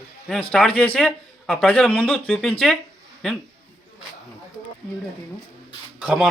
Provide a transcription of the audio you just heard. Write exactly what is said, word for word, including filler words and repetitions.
నేను స్టార్ట్ చేసి ఆ ప్రజల ముందు చూపించి నేను. ఖమ్మం.